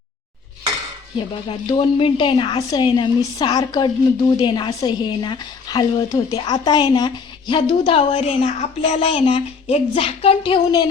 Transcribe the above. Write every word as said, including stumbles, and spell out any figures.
हे बघा, दोन मिनटं आहे ना असं आहे ना मी सारखं दूध आहे ना असं हे ना हलवत होते. आता आहे ना ह्या दुधावर आहे ना आपल्याला आहे ना एक झाकण ठेवून आहे.